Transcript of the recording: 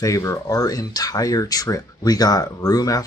Favor our entire trip. We got room after.